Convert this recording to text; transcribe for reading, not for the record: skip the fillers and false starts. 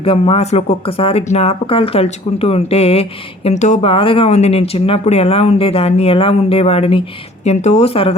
అమ్మ అసలు ఒక్కొక్కసారి జ్ఞాపకాలు తలుచుకుంటూ ఉంటే ఎంతో బాధగా ఉంది. నేను చిన్నప్పుడు ఎలా ఉండేదాన్ని, ఎలా ఉండేవాడిని, ఎంతో సరదా.